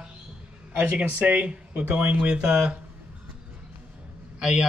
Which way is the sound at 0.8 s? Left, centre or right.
Right.